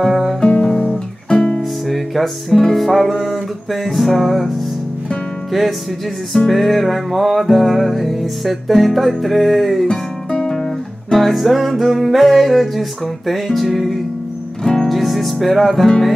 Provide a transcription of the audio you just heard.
Sei que assim falando pensas que esse desespero é moda em 73, mas ando meio descontente, desesperadamente.